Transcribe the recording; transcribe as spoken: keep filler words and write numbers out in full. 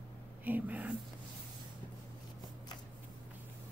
Amen.